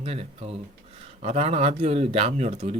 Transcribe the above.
അങ്ങനെ. ഓ, അതാണ് ആദ്യം ഒരു ജാമ്യം എടുത്തത്. ഒരു.